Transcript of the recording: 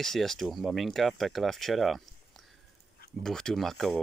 Siestu. Maminka pekla včera buchtu makovou.